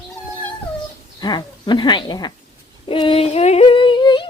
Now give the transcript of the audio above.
ฮะมันไห้เลยค่ะเอ้ยเอ้ยเอ้ยเอ้ย